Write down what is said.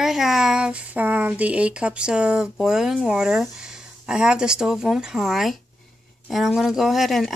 I have the 8 cups of boiling water. I have the stove on high, and I'm going to go ahead and